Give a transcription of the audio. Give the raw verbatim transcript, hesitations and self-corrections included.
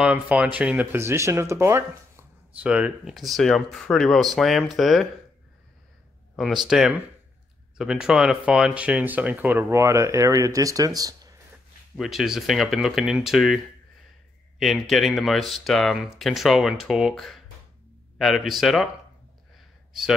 I'm fine-tuning the position of the bike. So you can see I'm pretty well slammed there on the stem. So I've been trying to fine-tune something called a rider area distance, which is the thing I've been looking into in getting the most um, control and torque out of your setup. So